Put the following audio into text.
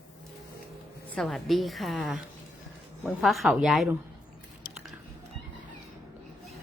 สวัสดีค่ะ เบิ่งพาข้าวยายดู